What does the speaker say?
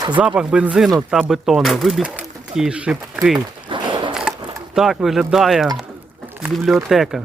Запах бензину та бетону, вибиті шибки. Так виглядає бібліотека.